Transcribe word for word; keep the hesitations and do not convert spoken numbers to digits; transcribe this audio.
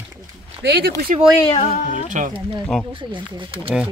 레이디 구십오예요. 육천. 어. 예.